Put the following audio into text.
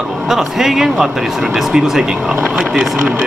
だから制限があったりするんで、スピード制限が入ったりするんで。